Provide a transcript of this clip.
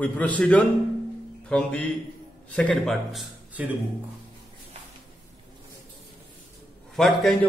We proceed on from the second part. See the book. What kind